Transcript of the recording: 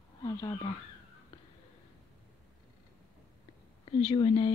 الرابعة. كنجيو هنايا.